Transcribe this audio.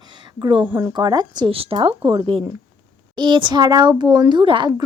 গ্রহণ করার চেষ্টাও করবেন। এছাড়াও বন্ধুরা,